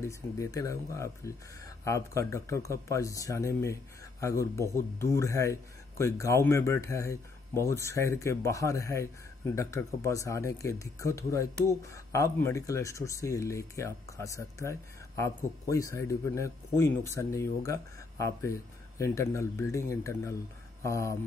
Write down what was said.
Medicine देते रहूँगा। आपका डॉक्टर के पास जाने में अगर बहुत दूर है, कोई गांव में बैठा है, बहुत शहर के बाहर है, डॉक्टर के पास आने के दिक्कत हो रहा है, तो आप मेडिकल स्टोर से ये लेके आप खा सकते हैं। आपको कोई साइड इफेक्ट नहीं, कोई नुकसान नहीं होगा। आप internal bleeding, internal.